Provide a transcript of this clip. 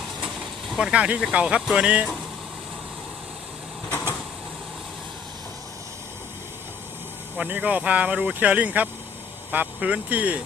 ค่อนข้างที่จะเก่าครับตัวนี้ วันนี้ก็พามาดูเคลียร์ลิงครับ ปรับพื้นที่